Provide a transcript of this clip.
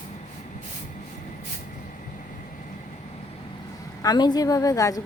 আমি যেভাবে গাছ।